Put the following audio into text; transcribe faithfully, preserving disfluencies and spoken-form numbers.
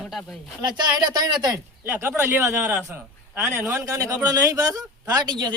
મોટા ભાઈ. એટલે ચા હેડા ત્રણે ત્રણ. એટલે કપડા લેવા જરા છે. આને નોન કાને કપડા નહીં પાછું ફાટી ગયો છે.